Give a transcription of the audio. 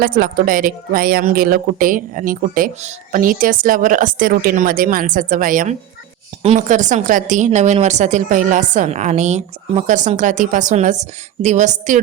लागतो डायरेक्ट. व्यायाम गेलं कुठे आणि कुठे, पण इथे असल्यावर असते रुटीनमध्ये माणसाचा व्यायाम. मकर संक्रांती नवीन वर्षातील पहिला सण आणि मकर संक्रांतीपासूनच दिवस तीळ.